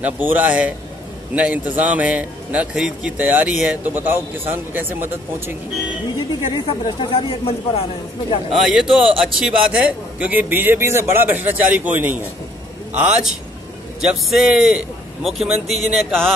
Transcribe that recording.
न बोरा है, न इंतजाम है, न खरीद की तैयारी है, तो बताओ किसान को कैसे मदद पहुंचेगी? बीजेपी कह रही है सब भ्रष्टाचारी एक मंच पर आ रहे हैं, उसमें क्या? हाँ, ये तो अच्छी बात है क्योंकि बीजेपी से बड़ा भ्रष्टाचारी कोई नहीं है। आज जब से मुख्यमंत्री जी ने कहा।